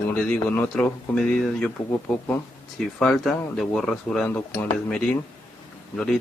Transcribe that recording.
Como le digo, no trabajo con medidas, yo poco a poco, si falta, le voy rasurando con el esmerín.